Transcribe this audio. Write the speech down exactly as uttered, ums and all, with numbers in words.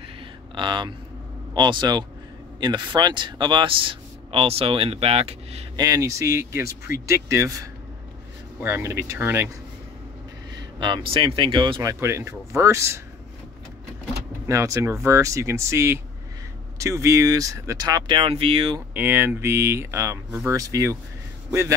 Um, also in the front of us, also in the back, and you see it gives predictive where I'm gonna be turning. Um, same thing goes when I put it into reverse. Now it's in reverse. You can see two views, the top-down view and the, um, reverse view with that.